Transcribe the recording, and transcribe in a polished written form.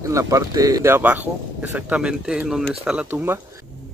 En la parte de abajo, exactamente en donde está la tumba.